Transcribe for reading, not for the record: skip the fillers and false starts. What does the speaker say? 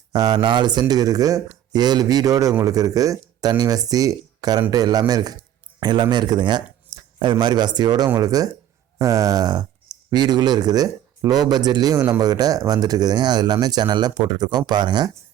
4 சென்ட்டுக்கு இருக்குது. 7 வீடோடு உங்களுக்கு இருக்குது. தண்ணி வசதி, கரண்ட்டு எல்லாமே இருக்குது, எல்லாமே இருக்குதுங்க. அது மாதிரி வசதியோடு உங்களுக்கு வீடுகளும் இருக்குது. லோ பட்ஜெட்லேயும் நம்மக்கிட்ட வந்துட்டு இருக்குதுங்க. அது எல்லாமே சேனலில் போட்டுட்ருக்கோம், பாருங்கள்.